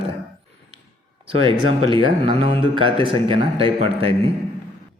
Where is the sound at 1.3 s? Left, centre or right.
Right.